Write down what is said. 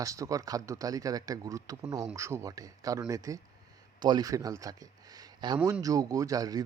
স্বাস্থ্যকর খাদ্য তালিকার একটা গুরুত্বপূর্ণ অংশ বটে, কারণ এতে পলিফেনল থাকে, এমন যৌগ যা।